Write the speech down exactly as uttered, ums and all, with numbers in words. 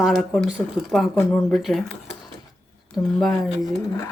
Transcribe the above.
ಸಾರು ಹಾಕ್ಕೊಂಡು ಸ್ವಲ್ಪ ತುಪ್ಪ ಹಾಕ್ಕೊಂಡು ಉಂಡುಬಿಟ್ರೆ ತುಂಬ.